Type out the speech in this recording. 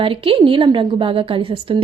వారికి నీలం రంగు బాగా కలిసొస్తుంది.